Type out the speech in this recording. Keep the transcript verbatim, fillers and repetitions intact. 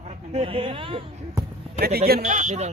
Netizen.